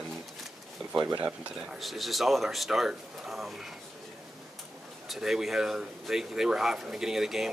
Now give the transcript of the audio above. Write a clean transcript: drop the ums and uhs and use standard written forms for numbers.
And avoid what happened today? It's just all with our start. Today we had they were hot from the beginning of the game.